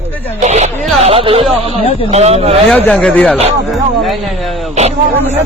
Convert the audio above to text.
နှစ်ယောက်ကျန်ခဲ့သေးတာလား။